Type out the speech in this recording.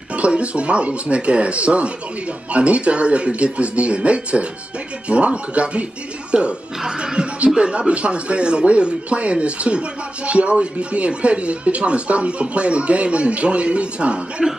Play this with my loose neck ass son. I need to hurry up and get this DNA test. Veronica got me up. She better not be trying to stand in the way of me playing this too. She always be being petty and trying to stop me from playing the game and enjoying me time.